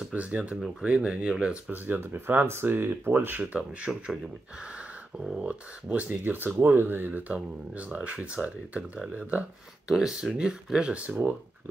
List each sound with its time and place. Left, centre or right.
0.1 s speech: right
1.7 s speech: right
9.8 s speech: centre; by 11.7 s right